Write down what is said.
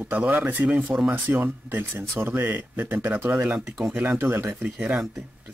Computadora recibe información del sensor de temperatura del anticongelante o del refrigerante.